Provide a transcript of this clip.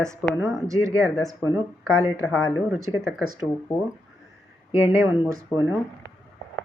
Spoon, ಜೀರಿಗೆ ಅರ್ಧ spoon, 1/4 litre ಹಾಲು, ರುಚಿಗೆ ತಕ್ಕಷ್ಟು ಉಪ್ಪು, ಎಣ್ಣೆ ಒಂದು 3 ಸ್ಪೂನು.